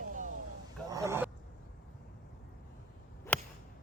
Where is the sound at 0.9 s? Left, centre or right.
Centre.